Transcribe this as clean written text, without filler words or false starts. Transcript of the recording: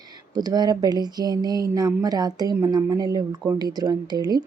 ಬುಧವಾರ ಬೆಳಿಗ್ಗೆನೇ ಇನ್ನು ಅಮ್ಮ ರಾತ್ರಿ ನಮ್ಮನೇಲೇ ಉಳ್ಕೊಂಡಿದ್ರು ಅಂತೇಳಿ.